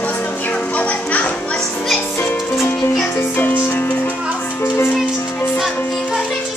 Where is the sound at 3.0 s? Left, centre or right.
Left.